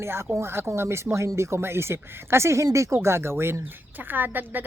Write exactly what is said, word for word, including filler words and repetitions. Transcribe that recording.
Ako nga, ako nga mismo hindi ko maisip. Kasi hindi ko gagawin. Tsaka dagdagan.